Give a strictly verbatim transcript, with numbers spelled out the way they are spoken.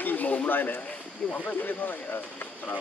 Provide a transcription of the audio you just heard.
Mồm đây nè.